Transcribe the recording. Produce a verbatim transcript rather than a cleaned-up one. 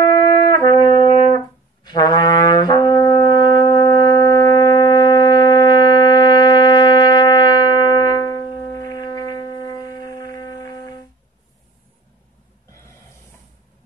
(no speech)